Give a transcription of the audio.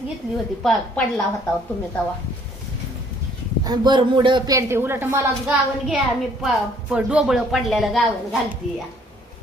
घेतली होती, पडला होता तुम्ही तवा. बरमुड पॅन्टी. उलट मलाच गावन घ्या, मी डोबळ पडलेलं गावन घालते या.